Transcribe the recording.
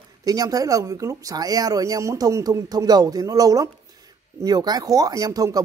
Thì anh em thấy là cái lúc xả e rồi anh em muốn thông dầu thì nó lâu lắm, nhiều cái khó, anh em thông cả.